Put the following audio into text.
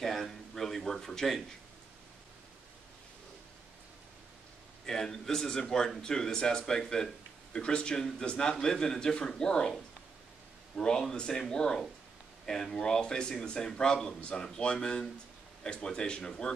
Can really work for change. And this is important too, this aspect that the Christian does not live in a different world. We're all in the same world, and we're all facing the same problems: unemployment, exploitation of workers.